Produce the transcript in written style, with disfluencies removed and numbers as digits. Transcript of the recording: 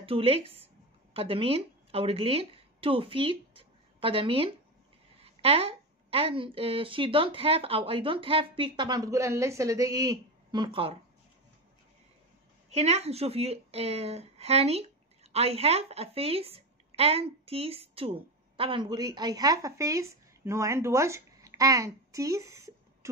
Two legs قدمين أو رجلين، two feet قدمين. And she don't have أو I don't have beak. طبعا بتقول أنا ليس لدي إيه؟ منقار. هنا نشوف هاني، I have a face and teeth too. طبعا بيقول إيه؟ I have a face، إن هو عنده وجه، and teeth.